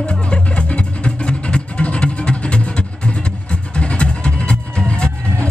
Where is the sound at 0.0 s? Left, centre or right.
Left.